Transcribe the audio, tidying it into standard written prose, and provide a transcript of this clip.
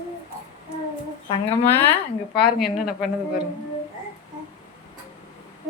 தங்கம்மா, இங்கே பாருங்க என்னென்ன பண்ணுது பாருங்க.